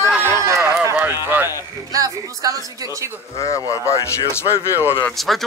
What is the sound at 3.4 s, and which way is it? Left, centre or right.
Speech, left.